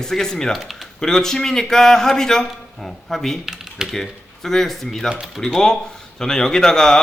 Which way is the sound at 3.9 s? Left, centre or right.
Centre.